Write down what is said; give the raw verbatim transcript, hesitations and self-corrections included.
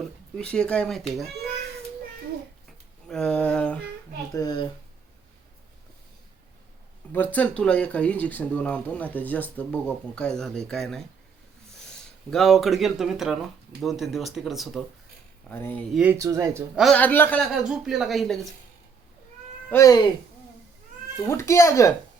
विषय काय माहिती आहे का? अं, इथं बरं चल, तुला एका इंजेक्शन देऊन आणतो, नाही तर जास्त बघू आपण काय झालंय काय नाही. गावाकडे गेलतो मित्रांनो, दोन तीन दिवस तिकडंच होतो आणि यायचो जायचो. अ, अरे लका लका झोपलेला काही लगेच. अय, तू उठ की अगं.